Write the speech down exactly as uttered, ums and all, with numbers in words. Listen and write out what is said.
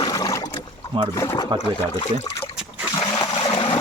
ಮಾಡಬೇಕು, ಹಾಕಬೇಕಾಗತ್ತೆ.